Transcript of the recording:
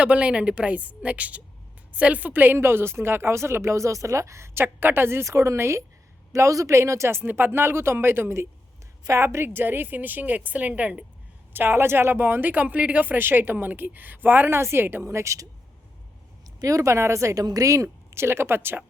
99 అండి price. Next self plain blouse వస్తుంది. అవసరంలా బ్లౌజ్ అవసరంలా. చక్క టజిల్స్ కూడా ఉన్నాయి. బ్లౌజ్ ప్లెయిన్ వచ్చేస్తుంది. 1499. Fabric zari finishing excellent అండి. చాలా చాలా బాగుంది. కంప్లీట్గా ఫ్రెష్ ఐటమ్ మనకి, Varanasi item. Next pure Banaras item, green చిలక పచ్చ.